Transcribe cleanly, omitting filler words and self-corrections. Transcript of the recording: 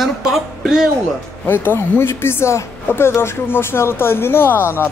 Pra preula. Olha, tá ruim de pisar. Ô Pedro, acho que o meu chinelo tá ali na